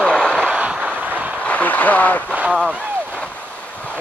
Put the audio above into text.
Because of